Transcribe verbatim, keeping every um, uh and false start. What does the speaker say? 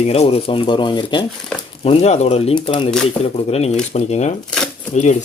அப்படிங்கிற ஒரு sound bar வாங்கியிருக்கேன். முடிஞ்சால் அதோட லிங்க்லாம் அந்த வீடியோ கீழே கொடுக்குறேன், நீங்கள் யூஸ் பண்ணிக்கோங்க. வீடியோ.